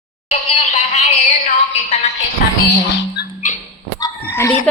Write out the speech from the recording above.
Loob na ng bahay, ayan o, kita ng kisame. Nandito.